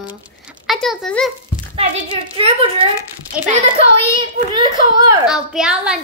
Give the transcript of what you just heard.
啊，就只是大结局值不值？值得扣一，不值得扣二。哦，不要乱。